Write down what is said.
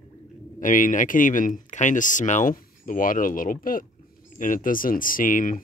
I mean, I can even kind of smell the water a little bit, and it doesn't seem